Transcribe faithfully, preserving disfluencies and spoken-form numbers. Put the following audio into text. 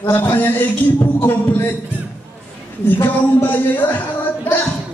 Afanya équipe complète ikaomba ye haraka.